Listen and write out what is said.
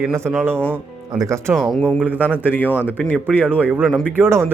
என்ன சொன்னாலும் அந்த கஷ்டம் அவங்கவுங்களுக்கு தானே தெரியும். அந்த பெண் எப்படி அழுவா, எவ்வளோ நம்பிக்கையோடு வந்து.